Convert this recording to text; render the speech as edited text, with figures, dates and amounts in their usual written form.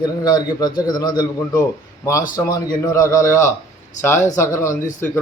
కిరణ్ గారికి ప్రత్యేక ధన్యవాదాలు తెలుపుకుంటూ మా ఆశ్రమానికి ఎన్నో రకాలుగా సహాయ సహకారాలు అందిస్తూ ఇక్కడ.